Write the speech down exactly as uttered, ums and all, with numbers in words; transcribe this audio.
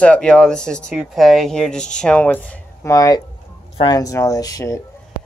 What's up, y'all? This is Toupee here, just chilling with my friends and all that shit.